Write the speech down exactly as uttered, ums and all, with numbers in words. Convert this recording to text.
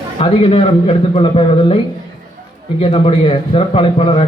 அதிக நேரம் எடுத்துக்கொள்ளப் போவதில்லை. இங்கே நம்முடைய சிறப்பு அழைப்பாளராக.